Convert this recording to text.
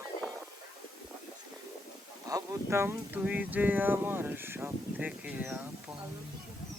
ভাবতাম তুই যে আমার সব থেকে আপন।